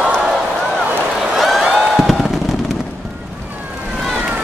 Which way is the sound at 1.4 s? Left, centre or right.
Centre.